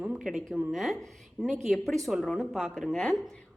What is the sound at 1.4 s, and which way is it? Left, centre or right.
Speech, centre.